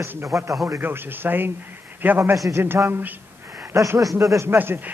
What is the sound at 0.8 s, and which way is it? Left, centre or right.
A woman's voice, right.